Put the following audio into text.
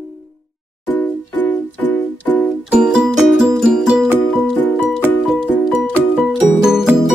(no speech)